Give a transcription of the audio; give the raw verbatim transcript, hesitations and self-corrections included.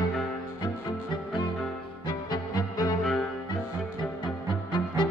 (no speech)